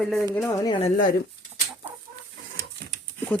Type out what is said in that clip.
ഇല്ലെങ്കിലും അവനെയാണ് എല്ലാവരും.